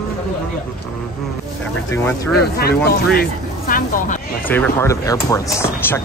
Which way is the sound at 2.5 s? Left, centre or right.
Left.